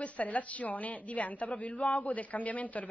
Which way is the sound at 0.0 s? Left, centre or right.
Left.